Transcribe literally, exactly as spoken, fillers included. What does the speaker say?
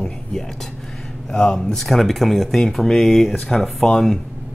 Yet. Um, this is kind of becoming a theme for me. It's kind of fun.